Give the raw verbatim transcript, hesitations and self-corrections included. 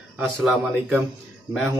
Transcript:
अस्सलाम वालेकुम, मैं हूं।